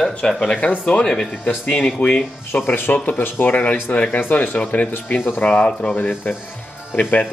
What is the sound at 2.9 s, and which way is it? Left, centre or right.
Speech, left.